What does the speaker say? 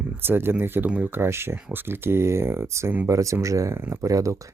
Це для них, я думаю, краще, оскільки цим берцям вже на порядок.